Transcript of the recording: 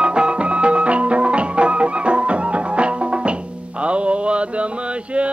አወ ዋደመ.